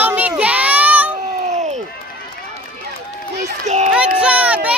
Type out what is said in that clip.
Miguel! Let's go! Good job,